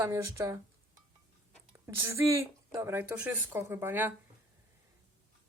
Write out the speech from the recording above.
Tam jeszcze? Drzwi. Dobra, i to wszystko chyba, nie?